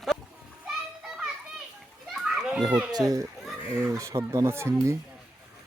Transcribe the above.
এ হচ্ছে সাতদানা ছিন্নি।